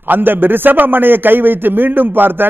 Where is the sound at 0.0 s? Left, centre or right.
Right.